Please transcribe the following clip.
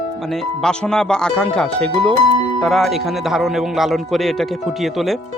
মানে বাসনা বা আকাঙ্ক্ষা, সেগুলো তারা এখানে ধারণ এবং লালন করে এটাকে ফুটিয়ে তোলে।